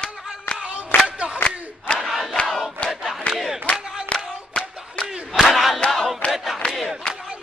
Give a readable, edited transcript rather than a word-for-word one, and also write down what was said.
هنعلقهم في التحرير، هنعلقهم في التحرير، هنعلقهم في التحرير، هنعلقهم في التحرير.